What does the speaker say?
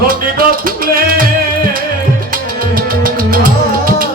নদীর তুলে।